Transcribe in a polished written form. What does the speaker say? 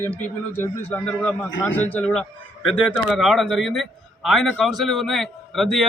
ఎంపీపీలు, జడ్పీసీలు అందరూ కూడా మా కాన్స్టిట్యున్సీలు కూడా పెద్ద ఎత్తున కూడా రావడం జరిగింది. ఆయన కౌన్సిల్నే రద్దు.